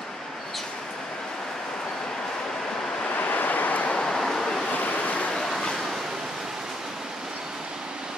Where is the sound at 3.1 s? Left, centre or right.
Left.